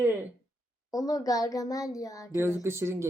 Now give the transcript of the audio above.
Onu Gargamel diyor arkadaşlar. Gözlüklü Şirin.